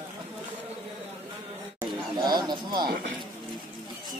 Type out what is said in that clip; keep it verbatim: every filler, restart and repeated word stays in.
நெசமா.